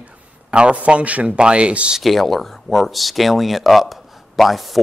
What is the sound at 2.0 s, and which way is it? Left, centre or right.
Speech, centre.